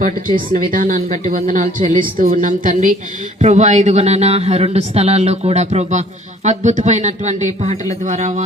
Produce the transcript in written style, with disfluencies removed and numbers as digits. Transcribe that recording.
ఏర్పాటు చేసిన విధానాన్ని బట్టి వందనాలు చెల్లిస్తూ ఉన్నాం తండ్రి. ప్రభా, ఇదిగో నాన్న రెండు స్థలాల్లో కూడా ప్రభా అద్భుతమైనటువంటి పాటల ద్వారా.